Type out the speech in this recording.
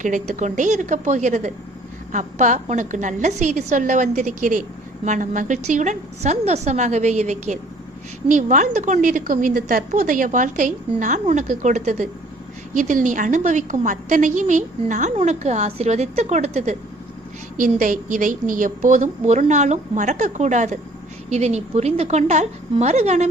கிடைத்து கொண்டே இருக்கப் போகிறது. அப்பா உனக்கு நல்ல செய்தி சொல்ல வந்திருக்கிறேன். மன மகிழ்ச்சியுடன் சந்தோஷமாகவே இதை கேள். நீ வாழ்ந்து கொண்டிருக்கும் இந்த தற்போதைய வாழ்க்கை நான் உனக்கு கொடுத்தது. இதில் நீ அனுபவிக்கும் அத்தனையுமே நான் உனக்கு ஆசீர்வதித்து கொடுத்தது. இதை நீ எப்போதும் ஒரு நாளும் மறக்கக்கூடாது. இதை நீ புரிந்து கொண்டால் மறுகணம்.